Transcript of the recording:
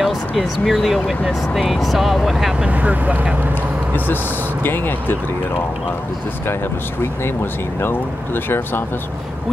Else is merely a witness. They saw what happened, heard what happened. Is this gang activity at all? Did this guy have a street name? Was he known to the sheriff's office?